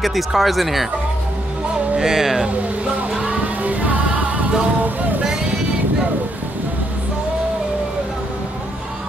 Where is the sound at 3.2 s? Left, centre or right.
Right.